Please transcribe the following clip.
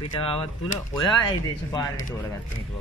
වටපිටාවක් තුල ඔයා ඇයි දේශපාලනය තෝරගත්තේ හේතුව?